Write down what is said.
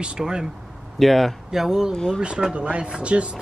Restore him. Yeah. Yeah, we'll restore the lights. Just.